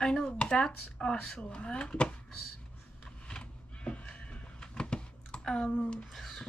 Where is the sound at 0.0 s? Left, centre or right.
Left.